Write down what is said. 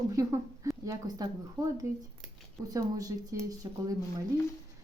Якось так виходить у цьому житті, що коли ми малі,